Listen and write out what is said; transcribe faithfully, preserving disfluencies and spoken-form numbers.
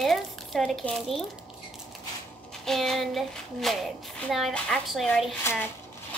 Is soda candy and Nerds. Now I've actually already had.